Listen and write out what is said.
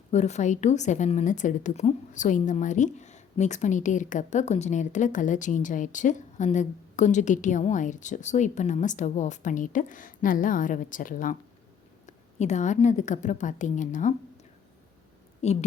ஒரு 5 to 7 minutes எடுத்துக்கும். So இந்த மாதிரி மிக்ஸ் பண்ணிகிட்டே இருக்கப்ப கொஞ்சம் நேரத்தில் கலர் சேஞ்ச் ஆயிடுச்சு, அந்த கொஞ்சம் கெட்டியாகவும் ஆயிடுச்சு. ஸோ இப்போ நம்ம ஸ்டவ் ஆஃப் பண்ணிவிட்டு நல்லா ஆற வச்சிடலாம். இது ஆறுனதுக்கப்புறம் பார்த்திங்கன்னா இப்படி.